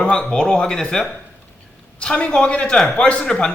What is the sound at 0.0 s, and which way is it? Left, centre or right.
A man's voice, centre.